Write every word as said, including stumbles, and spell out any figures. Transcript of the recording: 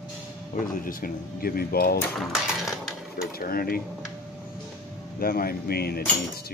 What is it, just gonna give me balls from, for eternity? That might mean it needs to.